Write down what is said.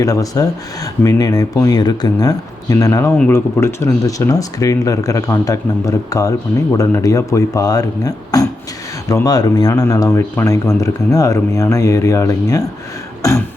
இலவச மின் இணைப்பும் இருக்குங்க. இந்த நிலம் உங்களுக்கு பிடிச்சிருந்துச்சுன்னா ஸ்க்ரீனில் இருக்கிற கான்டாக்ட் நம்பருக்கு கால் பண்ணி உடனடியாக போய் பாருங்கள். ரொம்ப அருமையான நிலம் விற்பனைக்கு வந்திருக்குங்க. அருமையான ஏரியாலைங்க.